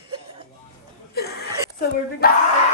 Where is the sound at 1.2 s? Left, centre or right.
Left.